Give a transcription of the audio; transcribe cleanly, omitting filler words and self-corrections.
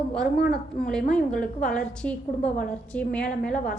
வருமானம் மூலயமா இவங்களுக்கு வளர்ச்சி, குடும்ப வளர்ச்சி மேலே மேலே.